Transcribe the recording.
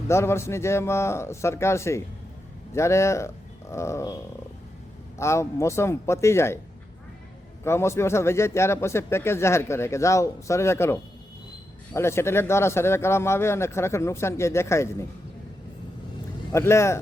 દર વર્ષની જેમ સરકારશ્રી જ્યારે આ મોસમ પતી જાય, કમોસમી વરસાદ વહી જાય, ત્યારે પછી પેકેજ જાહેર કરે કે જાઓ સર્વે કરો. એટલે સેટેલાઇટ દ્વારા સર્વે કરવામાં આવે અને ખરેખર નુકસાન ક્યાંય દેખાય જ નહીં. એટલે.